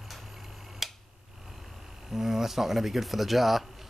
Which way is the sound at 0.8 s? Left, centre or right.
Centre.